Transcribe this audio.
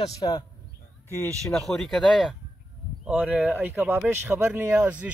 استه که شینه خوری کده یه اور آیکه بابیش خبر نیه از.